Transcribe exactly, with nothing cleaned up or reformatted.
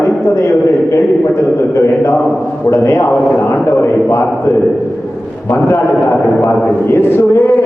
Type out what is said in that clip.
மரித்ததை அவர்கள் கேள்விப்பட்டிருந்திருக்க வேண்டாம். உடனே அவர்கள் ஆண்டவரை பார்த்து மன்றாடுகிறார்கள். பாருங்கள், இயேசுவே.